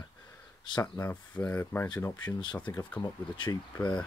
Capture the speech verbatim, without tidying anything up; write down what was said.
sat-nav uh, mounting options. I think I've come up with a cheap uh,